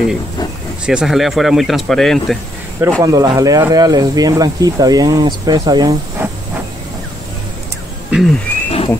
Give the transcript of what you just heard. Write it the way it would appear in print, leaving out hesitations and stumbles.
Si esa jalea fuera muy transparente. Pero cuando la jalea real es bien blanquita, bien espesa, bien con